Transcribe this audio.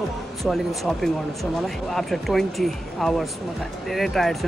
सो अलिकति सपिङ गर्नु छ मलाई। आफ्टर 20 आवर्स म त धेरै टायर्ड छु।